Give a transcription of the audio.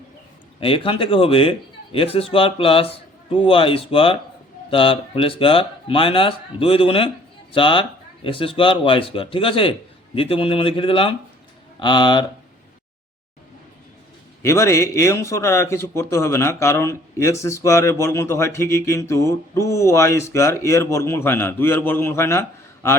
এখান থেকে হবে x square plus two y square তার whole square minus দুই দুগুণে চার x square Y square, ঠিক আছে? দ্বিতীয় বন্ধনীর মধ্যে ঘিরে দিলাম। আর এবারে এই অংশটা আর কিছু করতে হবে না, কারণ এক্স স্কোয়ারের বর্গমূল তো হয় ঠিকই, কিন্তু two Y square এর বর্গমূল হয় না, দুই এর বর্গমূল হয় না। আর